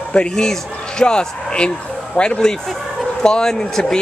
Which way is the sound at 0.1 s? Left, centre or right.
Centre.